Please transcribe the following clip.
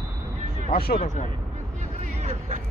А что такое?